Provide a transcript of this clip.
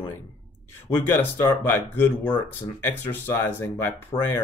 We've got to start by good works and exercising by prayer.